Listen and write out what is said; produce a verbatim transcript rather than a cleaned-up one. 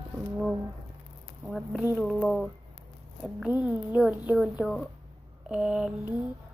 Não é brilhou, é brilho, L.